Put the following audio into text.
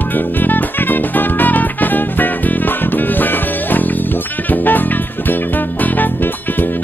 (no speech)